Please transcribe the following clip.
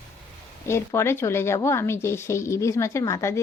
এরপরে চলে যাব আমি যে সেই ইলিশ মাছের মাথা দিয়ে।